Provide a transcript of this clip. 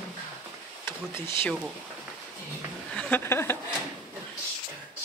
どうでしょう。